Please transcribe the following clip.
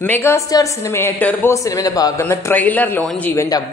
Megastar സിനിമയെ Turbo സിനിമയുടെ ഭാഗത്തുനിന്ന് trailer launch event.